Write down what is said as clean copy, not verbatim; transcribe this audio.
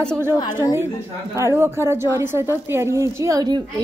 ସବୁ ଯୋଉ ଆଳୁ ଅଖାର ଜରି ସହିତ ତିଆରି ହେଇଛି। ଆଉ ଏଠି।